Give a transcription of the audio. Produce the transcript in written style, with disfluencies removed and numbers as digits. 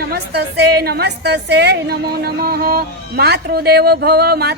નમસ્તસ્યૈ નમસ્તસ્યૈ નમો નમઃ. માતૃદેવો ભવ.